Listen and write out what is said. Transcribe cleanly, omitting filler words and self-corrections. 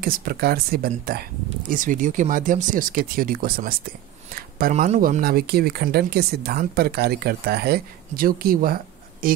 किस प्रकार से बनता है, इस वीडियो के माध्यम से उसके थ्योरी को समझते हैं। परमाणु बम नाभिकीय विखंडन के सिद्धांत पर कार्य करता है, जो कि वह एक